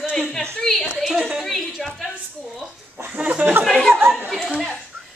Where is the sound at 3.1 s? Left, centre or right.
Right.